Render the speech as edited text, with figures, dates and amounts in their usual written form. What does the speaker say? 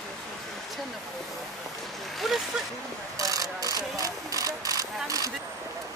Burası.